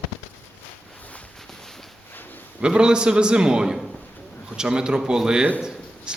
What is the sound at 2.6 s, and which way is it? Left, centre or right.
A man's voice, centre.